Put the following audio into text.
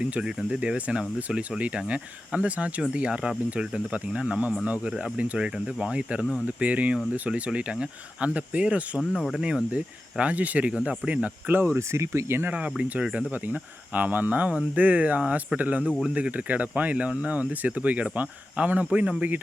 அப்படின்னு சொல்லிட்டு வந்து தேவசேனா வந்து சொல்லிட்டாங்க. அந்த சாட்சி வந்து யாரா அப்படின்னு சொல்லிட்டு வந்து பார்த்தீங்கன்னா நம்ம மனோகர் அப்படின்னு சொல்லிட்டு வந்து வாய் திறந்து வந்து பேரையும் வந்து சொல்லிட்டாங்க. அந்த பேரை சொன்ன உடனே வந்து ராஜேஸ்வரிக்கு வந்து அப்படியே நக்கலாக ஒரு சிரிப்பு. என்னடா அப்படின்னு சொல்லிட்டு வந்து பார்த்தீங்கன்னா அவன் தான் வந்து ஹாஸ்பிட்டலில் வந்து உளுந்துக்கிட்டு கிடப்பான், இல்லைன்னா வந்து செத்து போய் கிடப்பான், அவனை போய் நம்பிக்கிட்டு.